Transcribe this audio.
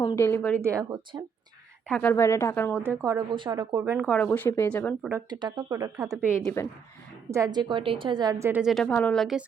Home delivery দেওয়া হচ্ছে। ঢাকার বাইরে, ঢাকার মধ্যে ঘরে বসে অর্ডার করবেন, ঘরে বসে পেয়ে যাবেন প্রোডাক্টের টাকা, প্রোডাক্ট হাতে পেয়ে দিবেন। যার যে কয়টা ইচ্ছা, যার যেটা যেটা ভালো লাগে।